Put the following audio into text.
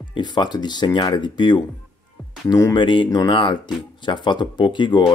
Il fatto di segnare di più, numeri non alti, cioè ha fatto pochi gol.